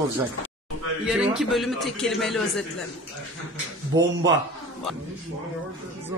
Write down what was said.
Olacak. Yarınki bölümü tek kelimeyle özetle. Bomba.